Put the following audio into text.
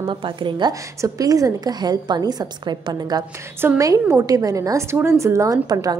பார்க்குறீங்க. So please எனக்கு help பண்ணி சப்ஸ்கிரைப் பண்ணுங்கள். So main motive என்னென்னா, ஸ்டூடெண்ட்ஸ் லேர்ன் பண்ணுறாங்க.